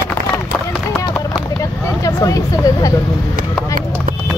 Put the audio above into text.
त्यांचंही आभार मानते का त्यांच्यामुळे हे सगळं झालं. आणि.